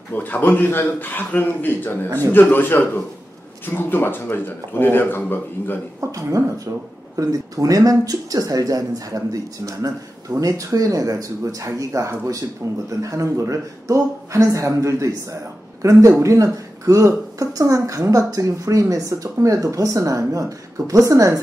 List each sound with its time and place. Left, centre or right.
0.1 s a man's voice: left
5.9 s speech: right